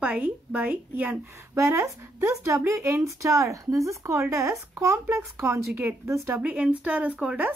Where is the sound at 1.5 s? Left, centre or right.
Right.